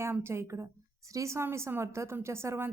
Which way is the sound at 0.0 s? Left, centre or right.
Right.